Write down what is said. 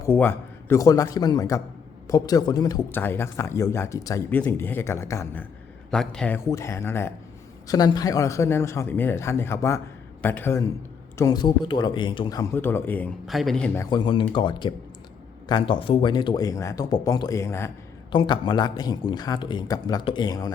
ครัว หรือคนรักที่มันเหมือนกับพบเจอคนที่มันถูกใจรักษาเยียวยาจิตใจหยิบยื่นสิ่งดีให้แก่กันและกันนะรักแท้คู่แท้นั่นแหละ ฉะนั้นไพ่ oracle นั้นชาวราศีเมษหลายท่านเลยครับว่า battle จงสู้เพื่อตัวเราเอง จงทำเพื่อตัวเราเองไพ่ใบนี้เห็นไหมคนคนหนึ่งกอดเก็บ การต่อสู้ไว้ในตัวเองแล้วต้องปกป้องตัวเองแล้ว ต้องกลับมารักและเห็นคุณค่าตัวเองกลับมารักตัวเองแล้วนะ